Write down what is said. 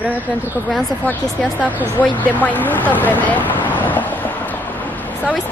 Vreme, pentru că voiam să fac chestia asta cu voi de mai multă vreme. Sau.